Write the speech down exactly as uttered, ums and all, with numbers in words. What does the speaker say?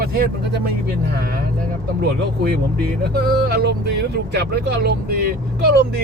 ประเทศมันก็จะไม่มีปัญหานะครับตำรวจก็คุยกับผมดีนะเอออารมณ์ดีแล้วถูกจับแล้วก็อารมณ์ดี ก็อารมณ์ดี